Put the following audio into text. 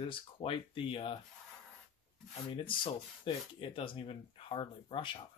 It is quite the, I mean, it's so thick, it doesn't even hardly brush off.